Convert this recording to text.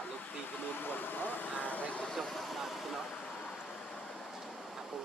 លោកទីកនួនមួយអរេចុះដល់ចំណោះ។